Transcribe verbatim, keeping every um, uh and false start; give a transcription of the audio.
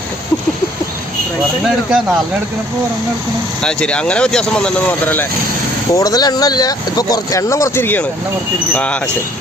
ഒരെണ്ണം എടുക്കാം, നാലെണ്ണം എടുക്കണപ്പോ ഒരെണ്ണം എടുക്കണം. ആ ശരി, അങ്ങനെ വ്യത്യാസം വന്നിട്ടുണ്ടെന്ന് മാത്രല്ലേ. കൂടുതൽ എണ്ണ ഇല്ല ഇപ്പൊ, കുറച്ച് എണ്ണം കുറച്ചിരിക്കുകയാണ്. എണ്ണം കുറച്ചിരിക്കുക. ആ ശരി.